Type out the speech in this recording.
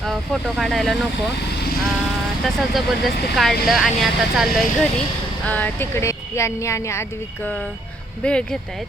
Photo काढायला नको. तसं जबरदस्ती काढलं आणि आता चाललो आहे घरी. तिकडे यांनी आणि आद्विक भेळ घेत आहेत.